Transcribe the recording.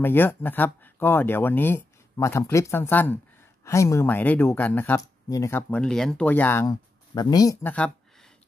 มาเยอะนะครับก็เดี๋ยววันนี้มาทำคลิปสั้นๆให้มือใหม่ได้ดูกันนะครับนี่นะครับเหมือนเหรียญตัวอย่างแบบนี้นะครับ